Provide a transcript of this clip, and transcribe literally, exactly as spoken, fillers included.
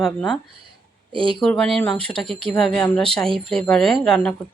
ভাবনা। এই কোরবানির মাংসটাকে কিভাবে আমরা শাহি ফ্লেভারে রান্না করতে।